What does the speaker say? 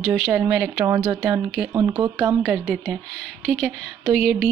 जो शेल में इलेक्ट्रॉन्स होते हैं उनको कम कर देते हैं, ठीक है। तो ये डी।